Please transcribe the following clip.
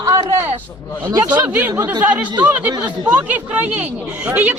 Арешт. Якщо він буде заарештований, буде спокій в країні. І якщо